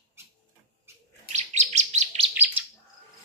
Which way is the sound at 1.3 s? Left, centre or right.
Right.